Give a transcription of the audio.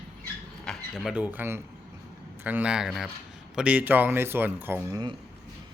อ่ะเดี๋ยวมาดูข้างหน้ากันนะครับ พอดีจองในส่วนของ